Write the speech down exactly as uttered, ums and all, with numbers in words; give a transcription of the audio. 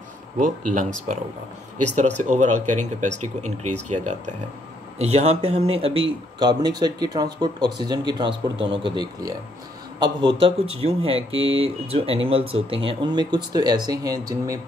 वो लंग्स पर होगा। इस तरह से overall carrying capacity को इंक्रीज़ किया जाता है। यहाँ पे हमने अभी कार्बन डाइऑक्साइड की ट्रांसपोर्ट, ऑक्सीजन की ट्रांसपोर्ट दोनों को देख लिया है। अब होता कुछ यूँ है कि जो एनिमल्स होते हैं उनमें कुछ तो ऐसे हैं जिनमें।